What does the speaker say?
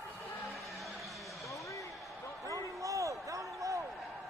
Down and low, down and low.